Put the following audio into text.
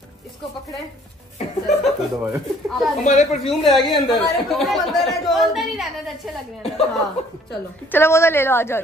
इसको पकड़े। हमारे परफ्यूम रह गए अंदर। हमारे परफ्यूम अंदर है जो अंदर ही रहने दे, अच्छे लग रहे हैं। हाँ चलो। चलो वो तो ले लो, आ जाओ।